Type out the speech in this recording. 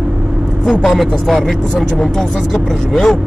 Ful pametna stvar, rekel sem, če bom to vse skupaj preživel.